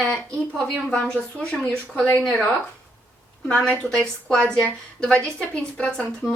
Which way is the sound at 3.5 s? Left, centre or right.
Centre.